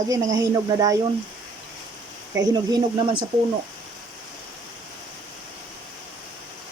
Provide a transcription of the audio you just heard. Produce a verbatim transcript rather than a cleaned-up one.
Lagi nangahinog na dayon. Kay hinog-hinog naman sa puno.